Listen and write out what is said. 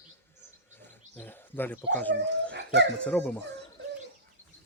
Далі покажемо, як ми це робимо.